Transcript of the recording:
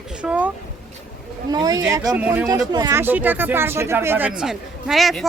109, 150 নয়, 80 টাকা পার গজে পেয়ে যাচ্ছেন। ভাইয়া।